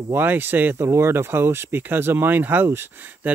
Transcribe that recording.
Why, saith the Lord of hosts? Because of mine house, that